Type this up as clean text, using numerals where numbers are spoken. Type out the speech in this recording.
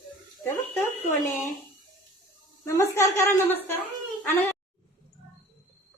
ते बघ, ते बघ कोण आहे. नमस्कार करा, नमस्कार. आणि.